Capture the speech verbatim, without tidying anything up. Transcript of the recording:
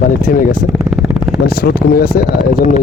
পানি থেমে গেছে, মানে স্রোত কমে গেছে, এজন্য।